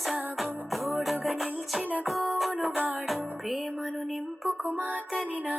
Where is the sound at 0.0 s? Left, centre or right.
Centre.